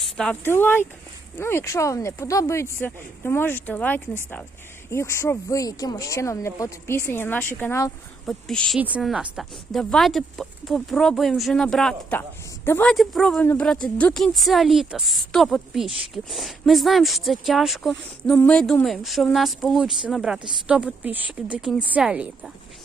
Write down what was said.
Ставте лайк. Ну, якщо вам не подобається, то можете лайк не ставити. І якщо ви якимось чином не підписані на наш канал, підпишіться на нас. Та давайте попробуємо вже набрати. Та давайте попробуємо набрати до кінця літа 100 підписчиків. Ми знаємо, що це тяжко, але ми думаємо, що в нас вийде набрати 100 підписчиків до кінця літа.